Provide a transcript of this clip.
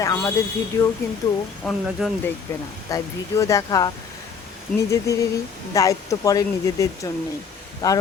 আমাদের ভিডিও কিন্তু অন্যজন দেখবে না। তাই ভিডিও দেখা নিজেদেরই দায়িত্ব পড়ে নিজেদের জন্যেই। কারণ।